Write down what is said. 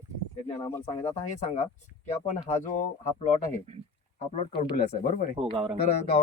ते ज्ञान आम्हाला सांगायचं. आता हे सांगा की आपण हा जो हा प्लॉट आहे, हा प्लॉट कंट्रोलचा आहे, बरोबर आहे? हो, गावरान. तर गाव.